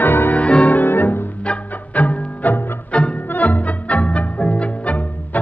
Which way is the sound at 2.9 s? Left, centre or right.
Left.